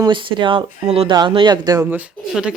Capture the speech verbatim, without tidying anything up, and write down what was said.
Дивимось серіал "Молода". Ну як дивимось? Що таке?